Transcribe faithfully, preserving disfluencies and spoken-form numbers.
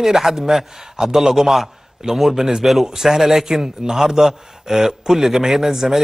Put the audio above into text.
إلى حد ما عبد الله جمعه الأمور بالنسبة له سهلة، لكن النهارده كل جماهير نادي الزمالك.